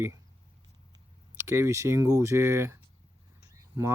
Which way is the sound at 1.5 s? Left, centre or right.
Centre.